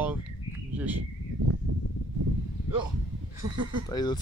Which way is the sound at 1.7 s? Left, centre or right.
Right.